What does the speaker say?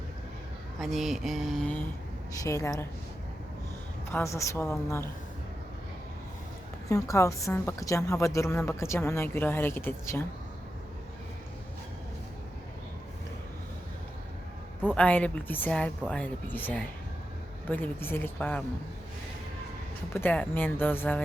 Hani şeyleri fazlası olanları. Bugün kalsın, bakacağım, hava durumuna bakacağım, ona göre hareket edeceğim. Bu ayrı bir güzel, bu ayrı bir güzel. Böyle bir güzellik var mı? Bu da Mendoza.